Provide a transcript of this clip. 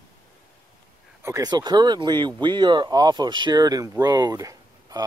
Okay, so currently we are off of Sheridan Road.